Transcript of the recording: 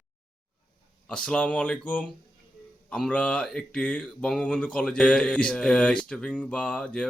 আসসালামু আলাইকুম। আমরা একটি বঙ্গবন্ধু কলেজে স্টেপিং বা যে।